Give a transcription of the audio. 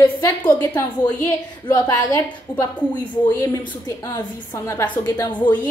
Lefèt ke w gentan voye, lè w parèt, ou p ap kouri voye, menm si w te anvi fanm nan paske w gentan voye.